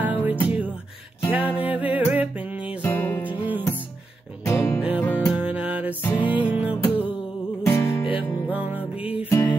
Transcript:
With you, count every rip in these old jeans, and we'll never learn how to sing the blues if I'm gonna be famous.